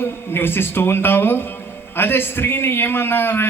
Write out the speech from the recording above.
నివసిస్తూ ఉంటావు. అదే స్త్రీని ఏమన్నారు?